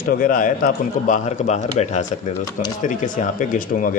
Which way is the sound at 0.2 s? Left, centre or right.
Left.